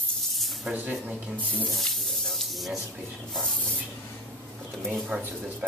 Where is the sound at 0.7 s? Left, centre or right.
Right.